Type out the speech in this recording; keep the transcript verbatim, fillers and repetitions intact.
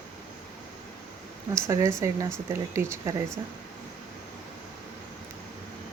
सगळ्या साईडनं असं त्याला टीच करायचं.